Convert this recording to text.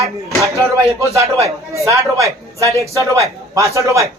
18 रुपये, 59 रुपये, 60 रुपये, 60, 61 रुपये, 65 रुपये.